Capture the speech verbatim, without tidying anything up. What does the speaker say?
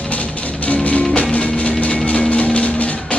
(no speech)